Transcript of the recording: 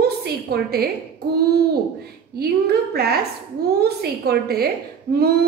Equal to கூ. இங்கு plus who equal to ஙூ.